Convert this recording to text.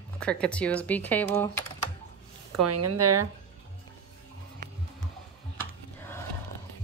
Cricut's USB cable going in there.